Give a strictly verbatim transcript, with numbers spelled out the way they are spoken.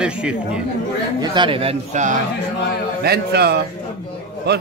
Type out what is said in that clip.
Všichni. Je tady Venca. Venco.